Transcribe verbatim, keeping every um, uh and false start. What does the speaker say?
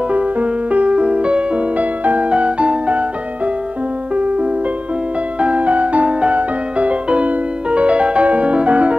(no speech)